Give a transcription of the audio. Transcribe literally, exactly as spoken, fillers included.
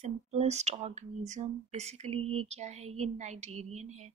Simplest organism. Basically ये क्या है, ये नाइडेरियन है।